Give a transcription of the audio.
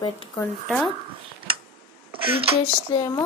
పెట్టుకుంటా. ఈ చెస్ట్లో ఏమో.